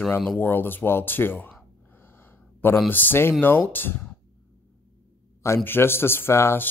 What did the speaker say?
Around the world as well too. But on the same note, I'm just as fast.